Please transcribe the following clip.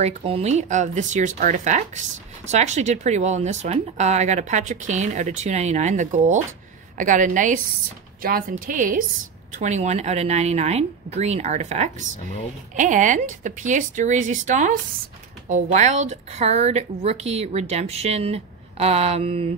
Break only of this year's artifacts. So I actually did pretty well in this one. I got a Patrick Kane out of 299, the gold. I got a nice Jonathan Toews, 21 out of 99, green artifacts. Emerald. And the pièce de résistance, a wild card rookie redemption.